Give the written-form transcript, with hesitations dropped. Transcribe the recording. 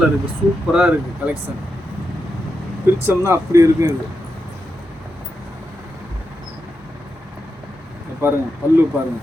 இருக்குது, சூப்பராக இருக்குது கலெக்ஷன். பிரிச்சோம்னா அப்படி இருக்கும் இது. இங்க பாருங்க, பல்லு பாருங்க.